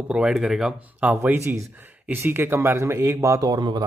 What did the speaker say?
Provide करेगा। हाँ वही चीज़ इसी के कंपैरिजन में एक बात और मैं बता।